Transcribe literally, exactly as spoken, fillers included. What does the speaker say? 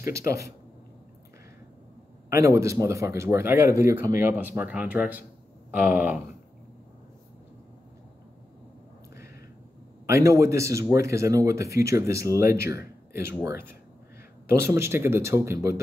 Good stuff. I know what this motherfucker's worth. I got a video coming up on smart contracts. Um, I know what this is worth because I know what the future of this ledger is worth. Don't so much think of the token, but the